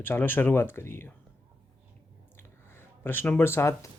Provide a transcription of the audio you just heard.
ચાલો શરૂઆત કરીએ. પ્રશ્ન નંબર 7.